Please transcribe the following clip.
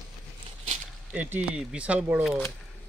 এটি বিশাল বড়।